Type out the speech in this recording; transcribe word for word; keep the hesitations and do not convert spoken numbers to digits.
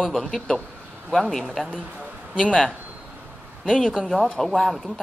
Tôi vẫn tiếp tục quán niệm mà đang đi. Nhưng mà nếu như cơn gió thổi qua mà chúng ta.